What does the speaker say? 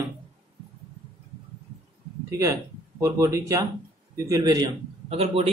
ठीक है, four body क्या, इक्विलिब्रियम। अगर बॉडी।